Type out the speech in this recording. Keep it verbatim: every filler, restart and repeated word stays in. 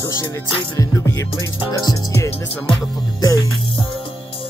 Ocean Entertainment and Nubian Blaze Productions, yeah, and it's a motherfucking day.